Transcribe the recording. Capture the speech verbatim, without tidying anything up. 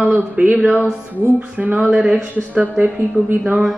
All those baby doll swoops and all that extra stuff that people be doing.